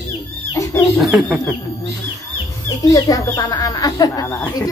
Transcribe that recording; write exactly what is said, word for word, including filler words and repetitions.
Iki ya dianggap anak-anak. Anak-anak. Iki.